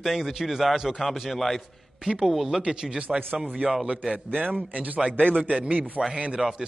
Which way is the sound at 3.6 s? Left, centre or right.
Right.